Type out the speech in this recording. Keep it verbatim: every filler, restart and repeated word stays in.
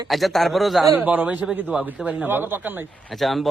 আচ্ছা, তারপরেও যা, আমি বড় ভাই হিসেবে কি দোয়া করতে পারি না বল? দোয়া করার দরকার নাই। আচ্ছা, আমি।